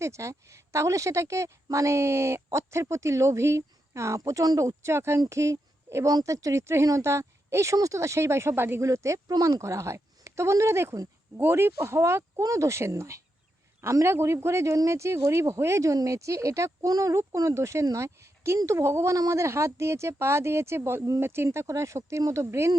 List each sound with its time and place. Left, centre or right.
0.0 s a woman's voice: right